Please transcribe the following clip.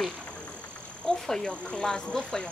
Go for your class, go for your